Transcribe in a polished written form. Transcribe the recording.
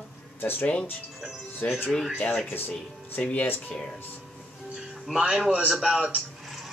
The Strange Surgery Delicacy. CBS Cares. Mine was about.